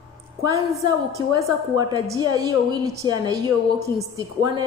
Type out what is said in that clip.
Kwanza ukiweza kuwatajia hiyo wheelchair na hiyo walking stick.